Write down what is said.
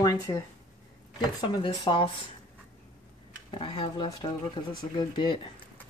Going to get some of this sauce that I have left over because it's a good bit.